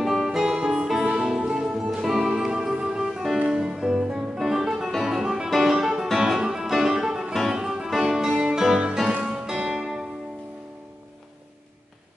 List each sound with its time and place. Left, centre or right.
0.0 s music: centre
7.1 s music: centre